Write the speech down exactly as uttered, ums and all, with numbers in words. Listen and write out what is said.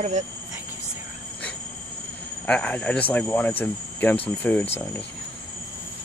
Of it. Thank you, Sarah. I, I, I just like wanted to get him some food, so I just.